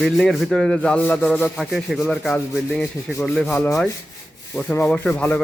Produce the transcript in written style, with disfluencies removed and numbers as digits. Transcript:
বিল্ডিংয়ের ভিতরে যে জানলা দরজা থাকে সেগুলোর কাজ বিল্ডিংয়ের শেষে করলে ভালো হয়। প্রথমে অবশ্যই ভালো।